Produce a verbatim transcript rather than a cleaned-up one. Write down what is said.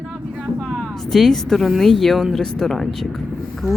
З цієї сторони є он ресторанчик.